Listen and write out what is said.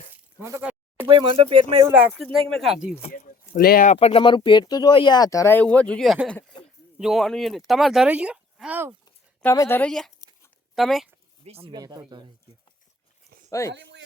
મને તો ભાઈ, મને તો પેટમાં એવું લાગતું જ નહીં કે મેં ખાધું. લે, પણ તમારું પેટ તો જો યાર, ધરાય એવું હોય, જોજો જોવાનું છે. તમારે ધરાઈ ગયો? તમે ધરાઈ ગયા? તમે? મેં તો ધરાઈ ગયો. ઓય.